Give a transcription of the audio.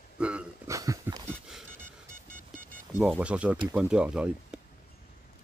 Bon, on va sortir le Pink Panther, j'arrive.